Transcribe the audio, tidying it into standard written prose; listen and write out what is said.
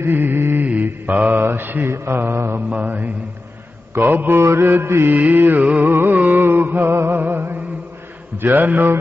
পাশে আমায় কবর দিও ভাই, যেন।